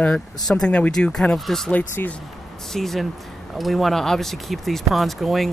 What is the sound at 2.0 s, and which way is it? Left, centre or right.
Speech, left.